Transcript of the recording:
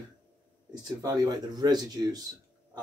Is to evaluate the residues.